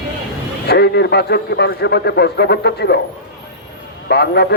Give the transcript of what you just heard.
সেই নির্বাচন কি মানুষের মধ্যে প্রশ্নবদ্ধ ছিল? বাংলাদেশ।